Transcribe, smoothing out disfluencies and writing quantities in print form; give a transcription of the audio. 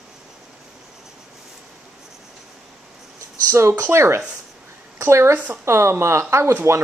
So, Clerith, I was wondering.